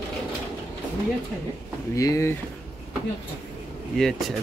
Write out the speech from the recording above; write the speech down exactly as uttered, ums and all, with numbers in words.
ये अच्छा है। ये ये अच्छा है। ये अच्छा है।